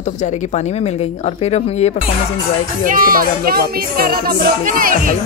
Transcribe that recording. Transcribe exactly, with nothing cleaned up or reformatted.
तो बेचारे की पानी में मिल गई। और फिर हम ये परफॉर्मेंस एंजॉय की और उसके बाद हम लोग वापस घर के लिए निकले। इफ्तारी।